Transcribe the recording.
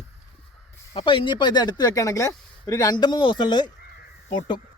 അപ്പോൾ ഇനിയിപ്പോൾ ഇത് എടുത്ത് വെക്കുകയാണെങ്കിൽ ഒരു 2-3 ദിവസമുള്ളിൽ പൊട്ടും.